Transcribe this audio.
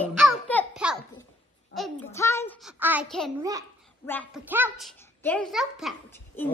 Outfit pouch. In the time I can wrap a couch, there's no pouch.